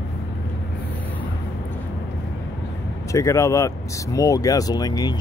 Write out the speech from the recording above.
Check it out, that small gasoline engine.